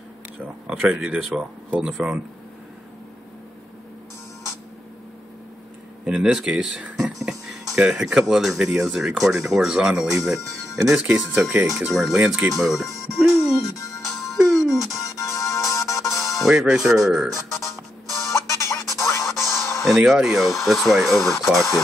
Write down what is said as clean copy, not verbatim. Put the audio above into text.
So I'll try to do this while holding the phone. And in this case, got a couple other videos that recorded horizontally, but in this case it's okay because we're in landscape mode. Wave Racer! And the audio, that's why I overclocked it.